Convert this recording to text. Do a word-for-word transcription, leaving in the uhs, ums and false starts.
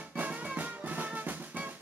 (no speech)